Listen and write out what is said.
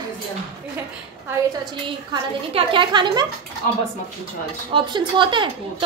आइए चाची जी खाना देनी। क्या क्या है खाने में? अब बस मत पूछो आज। ऑप्शंस बहुत हैं। तो।